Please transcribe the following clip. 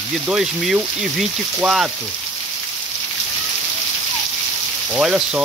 De 2024. Olha só.